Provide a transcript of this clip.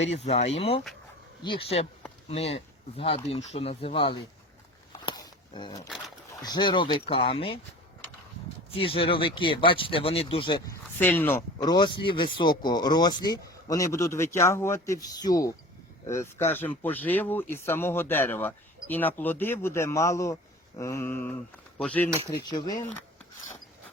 Вирізаємо. Їх ще ми згадуємо, що називали жировиками. Ці жировики, бачите, вони дуже сильно рослі, високо рослі. Вони будуть витягувати всю, скажімо, поживу із самого дерева. І на плоди буде мало поживних речовин.